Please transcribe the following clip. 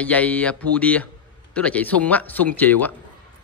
Dây pudia, tức là chạy xung á, xung chiều á.